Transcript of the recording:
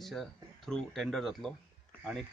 Through tender जातलो आनी.